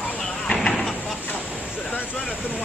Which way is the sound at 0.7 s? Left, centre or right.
Centre.